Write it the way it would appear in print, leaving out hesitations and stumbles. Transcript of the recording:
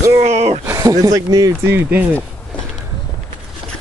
Oh, it's like new too, damn it.